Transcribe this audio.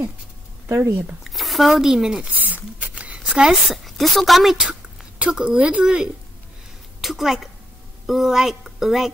30 해봐. 30 minutes. So guys, this origami took literally took like.